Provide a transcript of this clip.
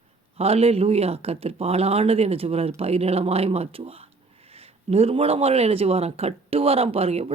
ஹல்லேலூயா. கர்த்தர் பாழானது என்ன செய்வார்? பயிர்நிலமாய் மாற்றுவார். நிர்மூலமான என்ன செய்வாராம்? கட்டுவாராம். பாருங்க.